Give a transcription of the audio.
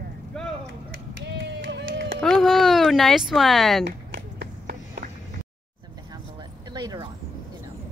Woohoo! Nice one. Them to handle it later on, you know.